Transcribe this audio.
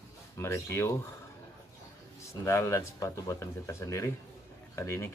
Mereview sendal dan sepatu buatan kita sendiri. Kali ini.